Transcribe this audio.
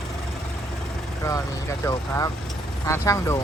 ก็มีกระจกครับงานช่างโด่ง